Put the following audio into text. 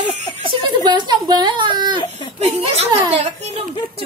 Sini dibahas nyong bae lah. Wis lah. Dewek minum.